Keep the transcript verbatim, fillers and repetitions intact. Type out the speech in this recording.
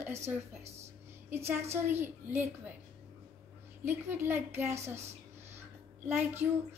A surface. It's actually liquid. Liquid like gases. Like you.